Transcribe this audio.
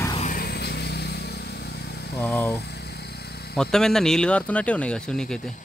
Wow, మొత్తం ఏందా నీళ్ళు కారుతున్నట్టే ఉన్నాయి కదా శివునికైతే.